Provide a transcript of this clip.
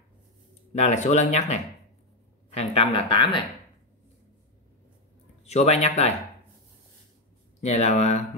Đây là số lớn nhất này. Hàng trăm là 8 này. Số bé nhất đây. Vậy là.